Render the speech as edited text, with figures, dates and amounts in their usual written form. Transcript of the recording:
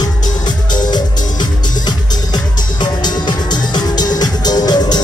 (no speech)